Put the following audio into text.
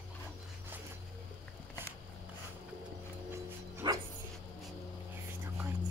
Ефи,